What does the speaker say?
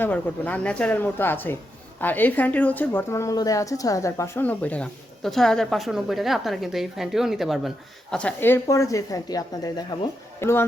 ব্যবহার করবেন। আর natural mode তো আছে। আর এই ফ্যানটির হচ্ছে বর্তমান মূল্য দেওয়া আছে 6590 টাকা। তো 6590 টাকা আপনারা কিন্তু এই ফ্যানটিও নিতে পারবেন। আচ্ছা, এরপরে যে ফ্যানটি আপনাদের দেখাবো।